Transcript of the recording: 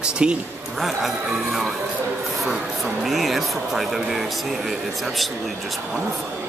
Right, you know, for me and for probably WWXT, it's absolutely just wonderful.